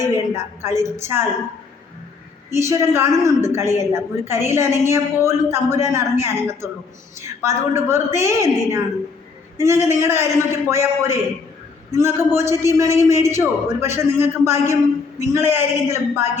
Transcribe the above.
വേണ്ട. കളിച്ചാൽ ഈശ്വരൻ കാണുന്നുണ്ട് കളിയെല്ലാം. ഒരു കരിയിൽ അനങ്ങിയാൽ പോലും തമ്പുരാൻ അറിഞ്ഞേ അനങ്ങത്തുള്ളൂ. അപ്പം അതുകൊണ്ട് വെറുതെ എന്തിനാണ്? നിങ്ങൾക്ക് നിങ്ങളുടെ കാര്യം നോക്കി പോയാൽ പോരെ? നിങ്ങൾക്കും ബോച്ചെട്ടിയും വേണമെങ്കിൽ മേടിച്ചോ. ഒരു പക്ഷേ നിങ്ങൾക്കും ഭാഗ്യം, നിങ്ങളെ ആയിരിക്കും ചിലപ്പോൾ ഭാഗ്യം.